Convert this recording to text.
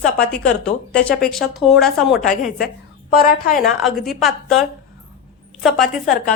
चपाती करतो त्याच्यापेक्षा थोडासा मोठा घ्यायचा आहे. पराठा आहे ना अगदी पातळ चपातीसारखा.